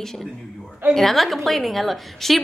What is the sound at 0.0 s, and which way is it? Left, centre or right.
A woman's voice, centre.